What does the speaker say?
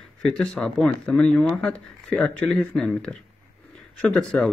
في 9.81 في H اللي هي 2 متر. شو بدها تساوي؟